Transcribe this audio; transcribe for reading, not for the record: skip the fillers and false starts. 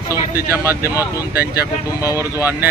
संस्थेच्या माध्यमातून त्यांच्या कुटुंबावर जो अन्याय.